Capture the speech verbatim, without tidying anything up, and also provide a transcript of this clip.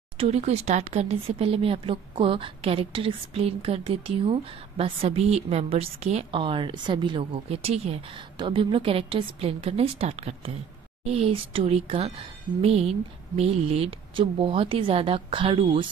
Story को start करने से पहले मैं आप लोग को कैरेक्टर एक्सप्लेन कर देती हूँ बस सभी मेंबर्स के और सभी लोगों के, ठीक है। तो अभी हम लोग कैरेक्टर एक्सप्लेन करना स्टार्ट करते हैं। ये है स्टोरी का main male lead जो बहुत ही ज़्यादा खड़ूस।